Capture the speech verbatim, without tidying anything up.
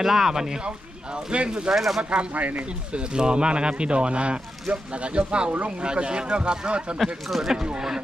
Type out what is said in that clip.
ล่าวันนี้ เพลงสุดท้ายเรามาทำให้นี่ หล่อมากนะครับพี่ดอนนะฮะ ยกยกเฝ้าลงลิขสิทธิ์นะครับเด้อทันเทคเกอร์ได้อยู่นะ